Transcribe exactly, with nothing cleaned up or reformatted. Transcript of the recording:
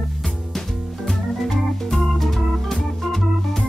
(no speech)